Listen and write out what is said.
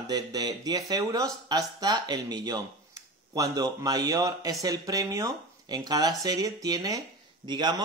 Desde 10 euros hasta el millón. Cuando mayor es el premio, en cada serie tiene, digamos,